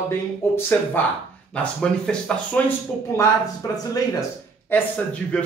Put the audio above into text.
Podem observar nas manifestações populares brasileiras essa diversidade.